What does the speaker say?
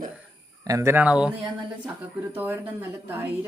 എന്തിനാണാവോ? ഇന്ന് ഞാൻ നല്ല ചക്കക്കുരു തോരനും നല്ല തൈര്.